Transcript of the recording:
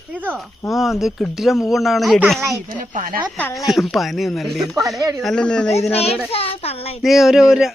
ഇതോ? ആ, ഇത് കിട്ടില്ല പൂവുണ്ടാണ് ചെടി. പനയൊന്നല്ലേ? അല്ലല്ല, ഇതിനകത്ത് നീ ഒരു ഒരു.